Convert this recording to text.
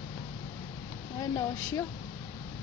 Mwena ũcio.